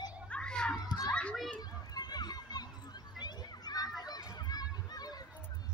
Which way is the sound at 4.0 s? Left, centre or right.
Left.